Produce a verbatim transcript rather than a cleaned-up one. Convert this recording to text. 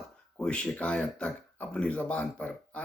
कोई शिकायत तक अपनी ज़बान पर।